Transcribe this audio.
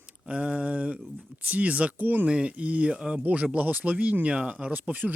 Ці закони і Боже благословіння розповсюджуються.